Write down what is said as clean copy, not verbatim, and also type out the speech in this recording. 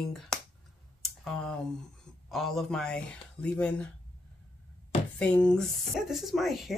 All of my leave-in things. Yeah, this is my hair.